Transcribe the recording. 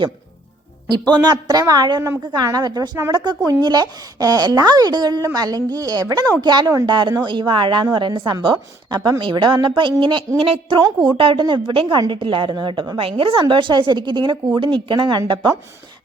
ഇപ്പോൾ ഒന്നും അത്രയും വാഴയൊന്നും നമുക്ക് കാണാൻ പറ്റില്ല. പക്ഷെ നമ്മുടെയൊക്കെ കുഞ്ഞിലെ എല്ലാ വീടുകളിലും അല്ലെങ്കിൽ എവിടെ നോക്കിയാലും ഉണ്ടായിരുന്നു ഈ വാഴ എന്ന് പറയുന്ന സംഭവം. അപ്പം ഇവിടെ വന്നപ്പോൾ ഇങ്ങനെ ഇങ്ങനെ ഇത്രയും കൂട്ടായിട്ടൊന്നും എവിടെയും കണ്ടിട്ടില്ലായിരുന്നു കേട്ടോ. അപ്പം ഭയങ്കര സന്തോഷമായി ശരിക്കും ഇതിങ്ങനെ കൂടി നിൽക്കണം കണ്ടപ്പം.